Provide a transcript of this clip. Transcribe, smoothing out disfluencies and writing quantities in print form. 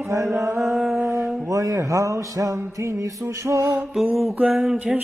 快乐，我也好想听你诉说。不管天。